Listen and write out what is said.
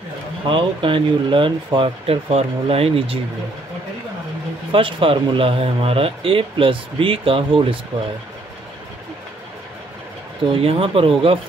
How can you learn factor formula in easy way. First formula है हमारा a plus B का whole square. तो यहाँ पर होगा।